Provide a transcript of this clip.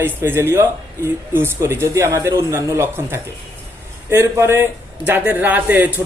স্পেজেলিও use করি যদি আমাদের অন্যান্য লক্ষণ থাকে। এরপরে যাদের রাতে ছোট